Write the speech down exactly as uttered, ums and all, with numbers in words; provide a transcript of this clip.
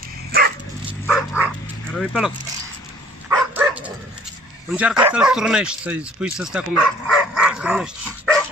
Rămâi pe loc. Încearcă să-l strunești, să-i spui să stea cu mine. Strunești.